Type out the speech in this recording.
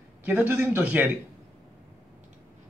Και δεν του δίνει το χέρι.